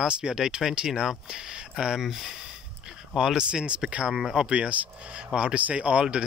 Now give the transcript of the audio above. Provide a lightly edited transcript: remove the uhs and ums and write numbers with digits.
We are day 20 now. All the sins become obvious, or how to say, all the